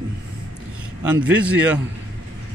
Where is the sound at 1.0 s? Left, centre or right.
Centre.